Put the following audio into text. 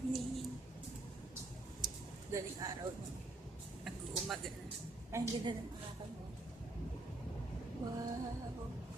Morning. Daling araw na. Nag-uumaga na. Ay, ang ganda ng araw. Wow.